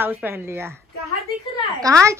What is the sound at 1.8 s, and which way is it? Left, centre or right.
Speech, centre.